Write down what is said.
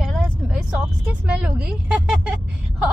Socks की smell होगी।